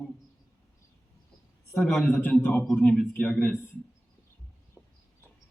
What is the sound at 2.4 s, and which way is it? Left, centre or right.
Speech, left.